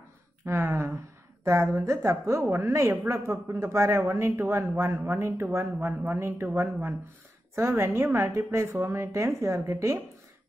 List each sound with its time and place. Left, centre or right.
0.5 s a woman's voice: right
4.0 s speech: right
8.7 s a woman's voice: right
9.0 s a woman's voice: right